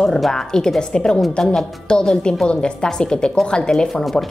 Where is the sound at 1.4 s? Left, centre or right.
Centre.